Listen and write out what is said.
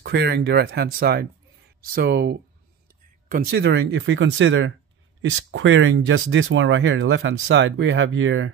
Squaring the right hand side. So if we consider squaring just this one right here, the left hand side, we have here